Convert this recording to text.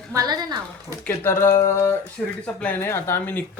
मला दे नाव. ओके, तर शिर्डीचा प्लॅन आहे. आता आम्ही निघतो.